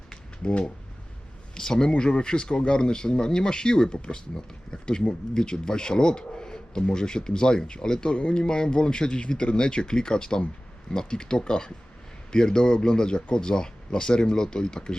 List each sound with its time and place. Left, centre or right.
0.4 s speech: left
8.1 s speech: left